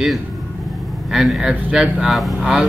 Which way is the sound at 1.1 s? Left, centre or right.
Centre.